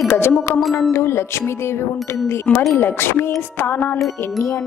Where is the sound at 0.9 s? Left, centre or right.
Left.